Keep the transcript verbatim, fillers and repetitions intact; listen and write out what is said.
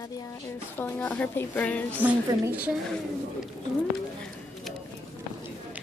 Nadia is filling out her papers. My information. Mm.